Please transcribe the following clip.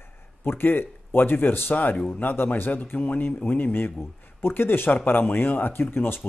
Porque o adversário nada mais é do que um inimigo. Por que deixar para amanhã aquilo que nós